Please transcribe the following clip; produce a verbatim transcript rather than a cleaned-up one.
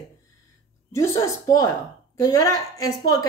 You so spoiled. Que yo era spoiled.